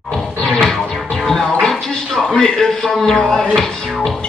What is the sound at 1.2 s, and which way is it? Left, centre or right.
Music, centre.